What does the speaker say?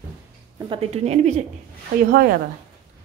Tempat tidurnya ini bisa hoyo-hoyo apa?